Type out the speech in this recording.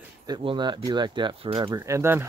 It will not be like that forever. And then